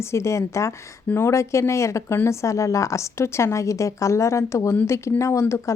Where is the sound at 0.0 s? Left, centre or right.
Left.